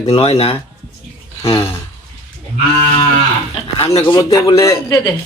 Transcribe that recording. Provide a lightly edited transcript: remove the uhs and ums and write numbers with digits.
একদিন হয় না। হ্যাঁ, আপনাকে মধ্যে বলে। দে দে।